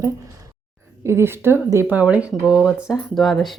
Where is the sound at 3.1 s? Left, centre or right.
Centre.